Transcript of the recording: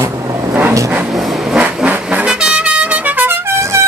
(no speech)